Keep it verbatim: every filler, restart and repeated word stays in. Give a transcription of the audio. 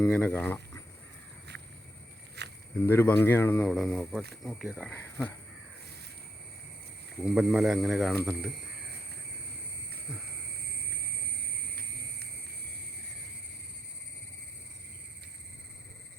ഇങ്ങനെ കാണാം. എന്തൊരു ഭംഗിയാണെന്ന് അവിടെ നോക്ക നോക്കിയാൽ കാണാം. കൂമ്പൻമല അങ്ങനെ കാണുന്നുണ്ട്.